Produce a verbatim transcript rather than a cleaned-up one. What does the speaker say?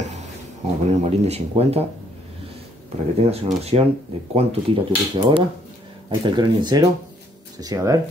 Vamos a poner un balín de cincuenta para que tengas una noción de cuánto tira tu rifle ahora. Ahí está el troni en cero, se llega a ver.